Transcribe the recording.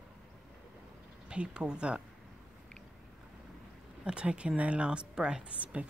People that are taking their last breaths because